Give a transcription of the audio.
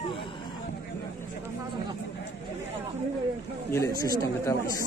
Ye le system kita.